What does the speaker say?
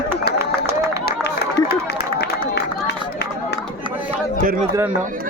तर मित्रांनो.